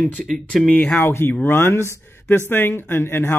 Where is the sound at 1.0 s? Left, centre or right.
Left.